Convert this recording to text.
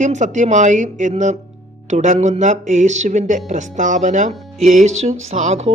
സത്യമായി എന്ന് തുടങ്ങുന്ന യേശുവിന്റെ പ്രസ്താവന യേശു.